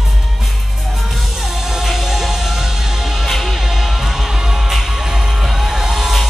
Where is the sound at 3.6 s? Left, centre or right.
Centre.